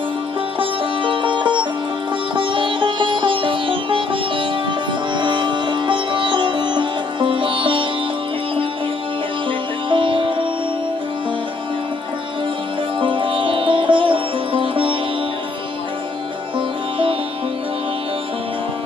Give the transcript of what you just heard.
Can you get me a ticket for down there for Ms. Sully? That's the lighting.